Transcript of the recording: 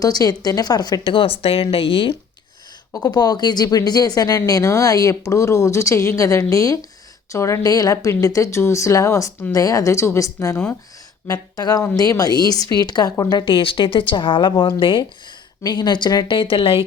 చేస్తేనే పర్ఫెక్ట్గా వస్తాయండి అవి. ఒక పావు కేజీ పిండి చేశానండి నేను. అవి ఎప్పుడూ రోజు చెయ్యం కదండి. చూడండి, ఇలా పిండితే జ్యూస్లా వస్తుంది, అదే చూపిస్తున్నాను. మెత్తగా ఉంది, మరీ స్వీట్ కాకుండా టేస్ట్ అయితే చాలా బాగుంది. మీకు నచ్చినట్టయితే లైక్.